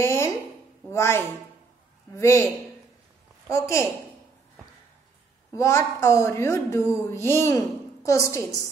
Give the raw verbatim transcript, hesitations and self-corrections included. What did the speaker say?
When, why, where. Okay. What are you doing? Questions.